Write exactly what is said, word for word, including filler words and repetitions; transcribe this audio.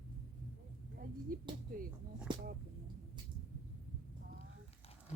Та її плохи, вона з папиного.